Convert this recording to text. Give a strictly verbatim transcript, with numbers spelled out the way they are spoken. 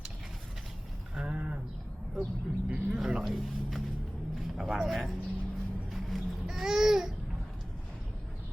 อ่า อึ๊บอื้อหืออร่อย ระวังนะ